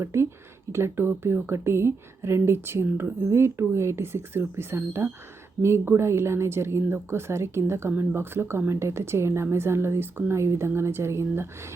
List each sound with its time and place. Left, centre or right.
0.0 s a woman's voice: right